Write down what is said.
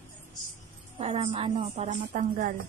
Para maano, para matanggal.